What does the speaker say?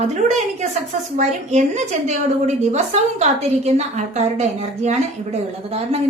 അതിലൂടെ എനിക്ക് സക്സസ് വരും എന്ന ചിന്തയോടുകൂടി ദിവസവും കാത്തിരിക്കുന്ന ആൾക്കാരുടെ എനർജിയാണ് ഇവിടെയുള്ളത്. കാരണം